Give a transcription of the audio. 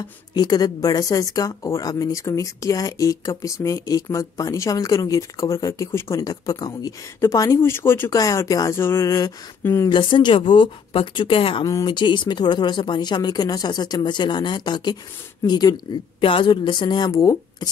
एक अदद बड़ा साइज़ का, और अब मैंने इसको मिक्स किया है। 1 कप इसमें 1 मग पानी शामिल करूंगी, उसको कवर करके खुश्क होने तक पकाऊंगी। तो पानी खुश्क हो चुका है और प्याज और लहसुन जब वो पक चुका है, अब मुझे इसमें थोड़ा थोड़ा सा पानी शामिल करना, साथ साथ चम्मच चलाना है ताकि ये जो प्याज और लहसुन है वो।